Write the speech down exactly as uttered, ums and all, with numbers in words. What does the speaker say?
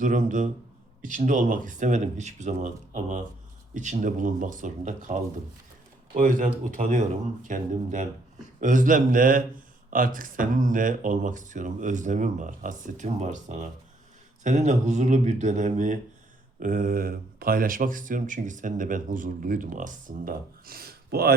Durumdu. İçinde olmak istemedim hiçbir zaman ama içinde bulunmak zorunda kaldım. O yüzden utanıyorum kendimden. Özlemle artık seninle olmak istiyorum. Özlemim var, hasretim var sana. Seninle huzurlu bir dönemi e, paylaşmak istiyorum. Çünkü seninle ben huzurluydum aslında. Bu